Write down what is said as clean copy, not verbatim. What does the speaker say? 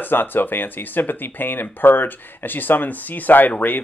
That's not so fancy. Sympathy, Pain, and Purge. And she summons Seaside Raven.